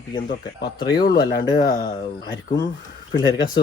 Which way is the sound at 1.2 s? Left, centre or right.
Centre.